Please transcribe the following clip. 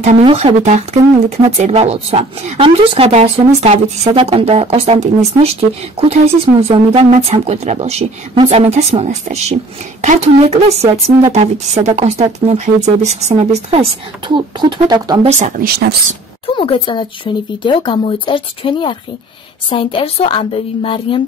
მეოხებით აღდგენილ იქნა წირვა-ლოცვა. ამ დროს გადაასვენეს დავითისა და კონსტანტინეს ნეშტი ქუთაისის მუზეუმიდან მათ სამკვიდრებელში, მოწამეთას მონასტერში. ქართული ეკლესია წმინდა დავითისა და კონსტანტინე მხეიძეების ხსენების დღეს 15 ოქტომბერს აღნიშნავს. თუ მოგეწონათ ჩვენი ვიდეო, გამოიწერეთ ჩვენი არხი. საინტერესო ამბები მარიამ.